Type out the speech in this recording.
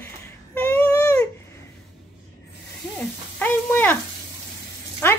Ay, mwea.